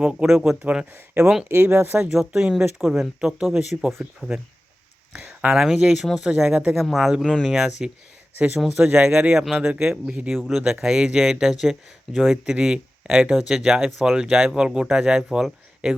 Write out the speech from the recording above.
করেও করতে পারেন। এবং এই ব্যবসায় যত ইনভেস্ট করবেন তত বেশি প্রফিট পাবেন। আর আমি যে এই সমস্ত জায়গা থেকে মালগুলো নিয়ে আসি সেই সমস্ত জায়গারই আপনাদেরকে ভিডিওগুলো দেখাই। এই যে এটা হচ্ছে জয়িত্রী, এটা হচ্ছে জায়ফল, জায়ফল গোটা জায়ফল।